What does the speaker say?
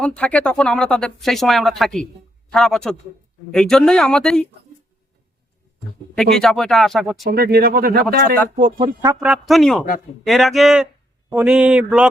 থাকে তখন আমরা তাদের সেই সময় আমরা থাকি সারা বছর। এই জন্যই আমাদের এগিয়ে যাবো, এটা আশা করছি। কমরেড নিরাপদ সর্দার পরীক্ষা প্রার্থনীয়। এর আগে উনি ব্লক।